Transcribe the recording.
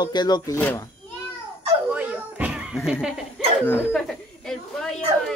¿Qué es lo que lleva? Pollo. No. El pollo.